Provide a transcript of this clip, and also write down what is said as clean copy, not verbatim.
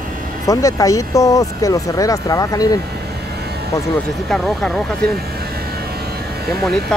Son detallitos que los herreras trabajan, miren. Con su lucecita roja, roja, miren. Bien bonita.